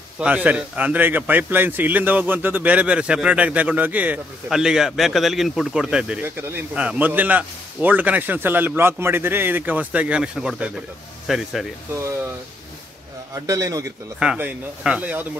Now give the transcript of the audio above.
ಸರಿ, ಅಂದ್ರೆ ಈಗ ಪೈಪ್ ಲೈನ್ಸ್ ಇಲ್ಲಿಂದ ಹೋಗುವಂಥದ್ದು ಬೇರೆ ಬೇರೆ ಸೆಪರೇಟ್ ಆಗಿ ತಗೊಂಡೋಗಿ ಅಲ್ಲಿಗೆ ಬೇಕಾದಲ್ಲಿ ಇನ್ಪುಟ್ ಕೊಡ್ತಾ ಇದ್ದೀರಿ. ಬೇಕಾದಲ್ಲಿ input. ಮೊದಲಿನ ಓಲ್ಡ್ ಕನೆಕ್ಷನ್ಸ್ ಎಲ್ಲ ಅಲ್ಲಿ ಬ್ಲಾಕ್ ಮಾಡಿದ್ದೀರಿ, ಇದಕ್ಕೆ ಹೊಸದಾಗಿ ಕನೆಕ್ಷನ್ ಕೊಡ್ತಾ ಇದ್ದೀರಿ. ಸರಿ ಸರಿ. ಸೊ ಅಡ್ಡ ಲೈನ್ ಹೋಗಿರ್ತಲ್ಲ ಸಬ್ಲೈನ್, ಅದೆಲ್ಲ ಯಾವ್ದು.